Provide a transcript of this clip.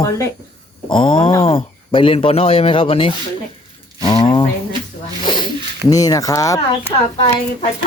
เล็ก อ๋อ ไปเรียนปอนอใช่ไหมครับวันนี้ อ๋อ ไปในสวน นี่นะครับ ถ้าไป